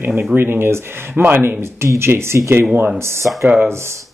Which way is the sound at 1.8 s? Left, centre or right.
Right.